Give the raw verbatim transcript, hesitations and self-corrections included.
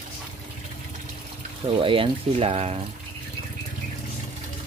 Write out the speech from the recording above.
So, ayan sila.